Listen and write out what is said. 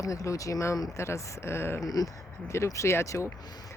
Ludzi. Mam teraz wielu przyjaciół.